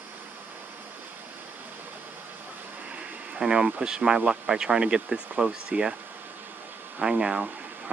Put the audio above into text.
I know I'm pushing my luck by trying to get this close to you. I know.